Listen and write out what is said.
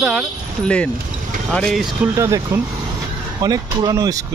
Lane. আর এই স্কুলটা দেখুন, অনেক পুরানো স্কুল।